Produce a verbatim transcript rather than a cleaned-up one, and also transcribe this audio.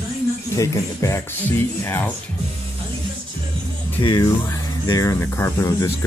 Taking the back seat out too there, and the carpet will just go.